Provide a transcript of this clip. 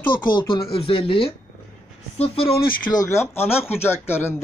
Koltuğun özelliği 0-13 kilogram ana kucaklarında.